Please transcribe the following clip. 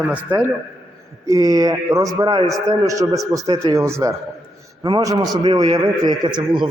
На стелю і розбирають стелю, щоб спустити його зверху. Ми можемо собі уявити, яке це було.